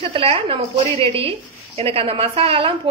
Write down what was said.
நம்ம பொரி ரெடி. எனக்கு அந்த மசாலாலாம்.